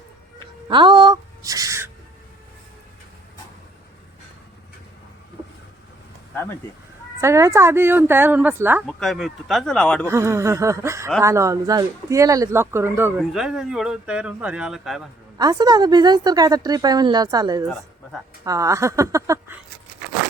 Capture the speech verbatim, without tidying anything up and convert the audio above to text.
आओ. काय म्हणते? सगळ्याच्या आधी येऊन तयार होऊन बसला. मग काय, मी तू तास झाला वाट बघतो. आलो आलो, झालं. ती यायला आलेत लॉक करून दोघं. भिजायचं आणि एवढं तयार होऊन भारी आला, काय भानगड? असं दादा, भिजायचं तर काय, आता ट्रिप आहे म्हणल्यावर चालायचं. चला, बसा. हा.